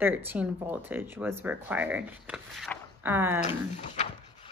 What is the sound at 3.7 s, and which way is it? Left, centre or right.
Dog, left.